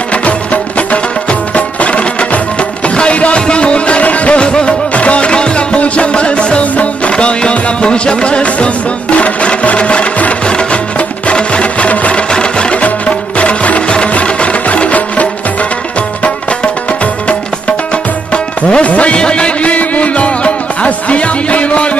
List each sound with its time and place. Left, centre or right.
1.8 s music: left
13.4 s music: left
18.3 s music: left